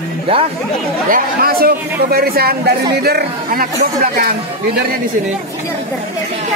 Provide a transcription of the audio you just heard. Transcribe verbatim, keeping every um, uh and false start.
Ya, ya, masuk ke barisan dari leader, anak buah ke belakang. Leadernya di sini.